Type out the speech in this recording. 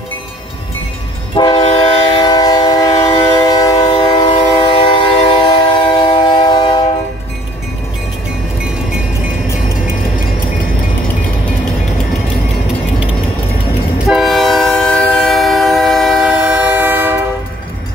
(no speech)